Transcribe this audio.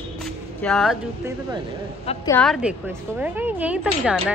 क्या जूते तो पहने हैं। अब तैयार देखो इसको, मैं कहीं यहीं तक जाना है।